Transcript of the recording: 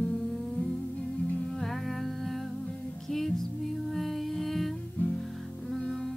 I got love that keeps me waiting. I'm alone.